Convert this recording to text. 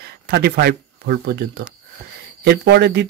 35 volt পর্যন্ত। এরপরে দ্বিতীয়।